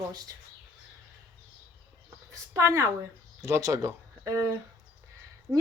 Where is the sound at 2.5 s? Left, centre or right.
Right.